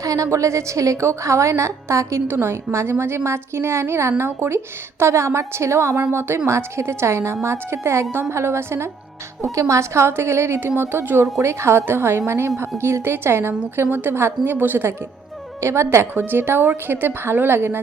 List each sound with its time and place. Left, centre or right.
0.0 s a woman's voice: right
2.2 s a woman's voice: right
9.4 s a woman's voice: right
15.6 s a woman's voice: right
16.1 s speech: right